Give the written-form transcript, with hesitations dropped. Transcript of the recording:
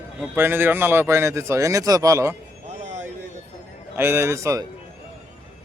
38 కానీ 40 పైన అయితే ఇస్తుంది. ఎన్ని ఇస్తుంది పాలు? 5 5 ఇస్తుంది.